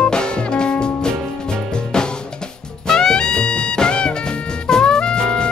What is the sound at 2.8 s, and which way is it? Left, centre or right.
Music, centre.